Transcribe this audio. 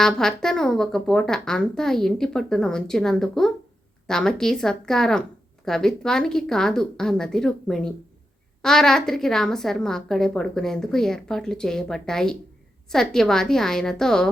నా భర్తను ఒక పూట అంతా ఇంటి పట్టున ఉంచినందుకు తమకీ సత్కారం, కవిత్వానికి కాదు అన్నది రుక్మిణి. ఆ రాత్రికి రామశర్మ అక్కడే పడుకునేందుకు ఏర్పాట్లు చేయబడ్డాయి. సత్యవాది ఆయనతో,